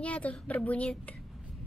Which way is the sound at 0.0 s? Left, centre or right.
Left.